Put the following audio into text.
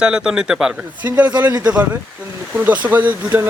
চাইলে তো নিতে পারবে। সিঙ্গেলে চাইলে নিতে পারবে, কোনো দর্শক ভাই যদি দুইটা।